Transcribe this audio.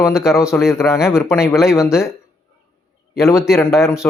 வந்து கறவை சொல்லியிருக்கிறாங்க. விற்பனை விலை வந்து 72,000.